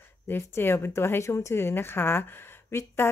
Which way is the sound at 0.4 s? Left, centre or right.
Left.